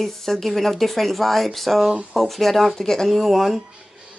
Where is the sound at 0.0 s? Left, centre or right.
Centre.